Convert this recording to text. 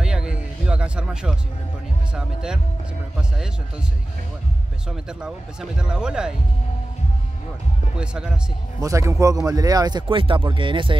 Sabía que me iba a cansar más yo si me empezaba a meter, siempre me pasa eso, entonces dije, bueno, empecé a meter la bola y bueno, lo pude sacar así. Vos sabés que un juego como el de Lea a veces cuesta porque en ese